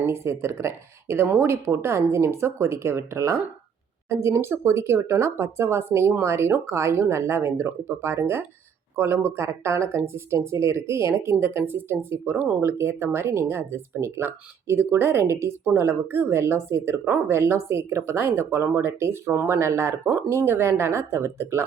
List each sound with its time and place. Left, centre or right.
0.0 s speech: right